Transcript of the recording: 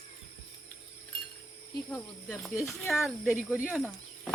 কি খবর? বেশি আর দেরি করিও না।